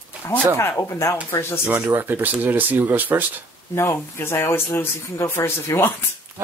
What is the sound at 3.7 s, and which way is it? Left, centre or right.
Speech, left.